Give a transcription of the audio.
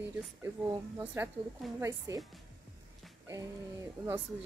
Vídeos eu vou mostrar tudo como vai ser o nosso